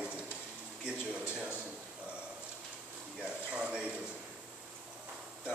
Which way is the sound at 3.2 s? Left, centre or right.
Centre.